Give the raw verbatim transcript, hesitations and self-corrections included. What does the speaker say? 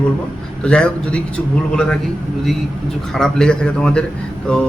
বলবো। তো যাই হোক, যদি কিছু ভুল বলে থাকি, যদি কিছু খারাপ লেগে থাকে তোমাদের, তো।